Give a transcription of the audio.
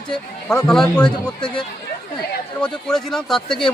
ভালো কালার করেছে প্রত্যেকে। হ্যাঁ, বছর করেছিলাম তার থেকে।